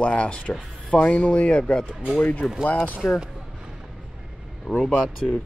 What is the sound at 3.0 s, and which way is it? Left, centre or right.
Speech, centre.